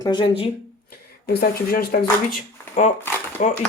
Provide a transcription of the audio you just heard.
Narzędzi. Wystarczy wziąć, tak zrobić. O, o i